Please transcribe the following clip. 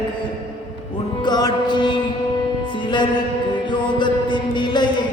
உன் காட்சி, சிலருக்கு யோகத்தின் நிலையை.